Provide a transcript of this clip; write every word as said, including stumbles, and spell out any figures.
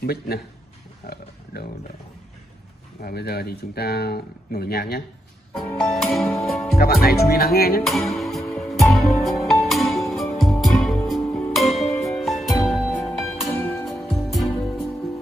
Mic này. Ở đâu, đâu. Và bây giờ thì chúng ta nổi nhạc nhé. Các bạn hãy chú ý lắng nghe nhé.